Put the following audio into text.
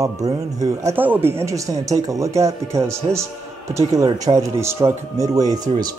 Brune, who I thought would be interesting to take a look at because his particular tragedy struck midway through his